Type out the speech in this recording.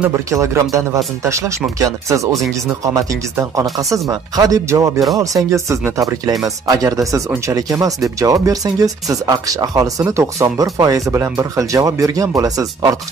1 kilogrammdan vazn tashlash mumkin. Siz o'zingizni qomatingizdan qoniqasizmi? Ha deb javob bera olsangiz, sizni tabriklaymiz. Agarda siz unchalik emas deb javob bersangiz, siz AQSh aholisini 91% bilan bir xil javob bergan bo'lasiz. Ortiqcha.